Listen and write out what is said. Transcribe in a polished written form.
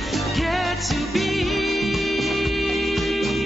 Get to be.